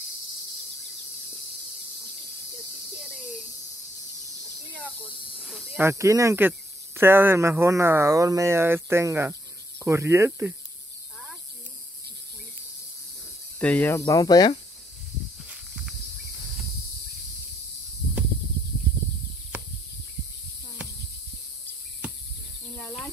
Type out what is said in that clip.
Aquí quiere, aquí lleva corriente. Aquí ni aunque sea el mejor nadador, media vez tenga corriente. Ah, sí. Te lleva. ¿Vamos para allá? En la lancha.